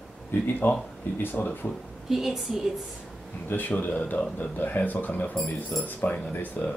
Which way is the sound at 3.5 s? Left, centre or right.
Left.